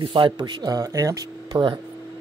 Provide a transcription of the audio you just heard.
35 amps per